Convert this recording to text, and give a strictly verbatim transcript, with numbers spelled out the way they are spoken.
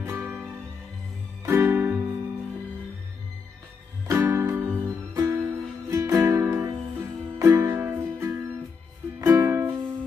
(no speech)